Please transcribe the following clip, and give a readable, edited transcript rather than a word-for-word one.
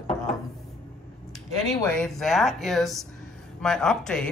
Anyway, that is my update.